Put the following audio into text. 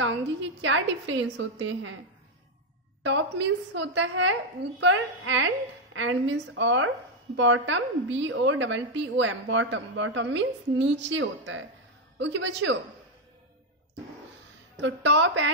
बताऊंगी कि क्या डिफरेंस होते हैं। टॉप मीन्स होता है ऊपर, and means और, bottom BOTTOM bottom, bottom means नीचे होता है। ओके बच्चों, तो टॉप।